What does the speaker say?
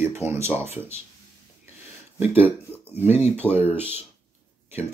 The opponent's offense. I think that many players can